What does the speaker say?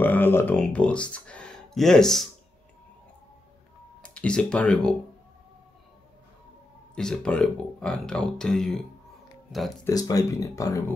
Wahala don burst. Yes, it's a parable. It's a parable, and I'll tell you that despite being a parable,